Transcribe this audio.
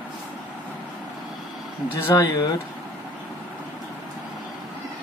Desired.